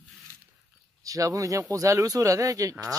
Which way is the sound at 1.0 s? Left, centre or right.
Right.